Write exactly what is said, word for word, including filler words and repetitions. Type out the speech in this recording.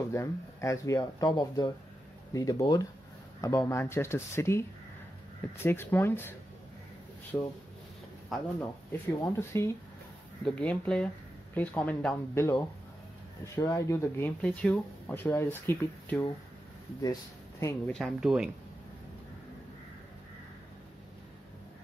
Of them, as we are top of the leaderboard above Manchester City with six points. So I don't know. If you want to see the gameplay, please comment down below. Should I do the gameplay too, or should I just keep it to this thing which I'm doing?